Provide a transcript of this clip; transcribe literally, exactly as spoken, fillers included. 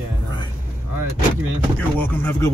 Yeah, I know. Right. All right, thank you, man. You're welcome. Have a good one.